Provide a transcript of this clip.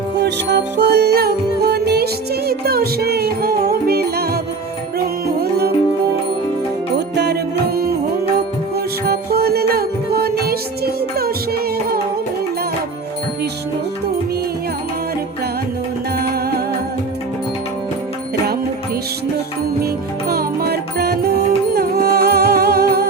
সকল লক্ষ্য নিশ্চিত সে হবে লাভ ব্রহ্মলক্ষ্য ও তার ব্রহ্মমোক্ষ সকল লক্ষ্য নিশ্চিত সে হবে লাভ। কৃষ্ণ তুমি আমার প্রাণনাথ, রামকৃষ্ণ তুমি আমার প্রাণনাথ।